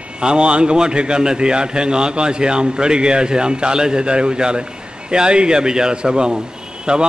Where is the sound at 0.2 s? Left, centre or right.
Right.